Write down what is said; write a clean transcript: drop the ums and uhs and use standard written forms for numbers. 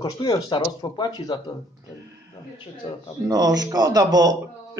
Kosztuje, starostwo płaci za to. Czy co tam? No szkoda, bo